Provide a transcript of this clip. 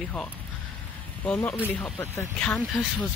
Hot. Well, not really hot, but the campus was